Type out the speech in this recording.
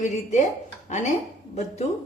એવી રીતે અને બધું.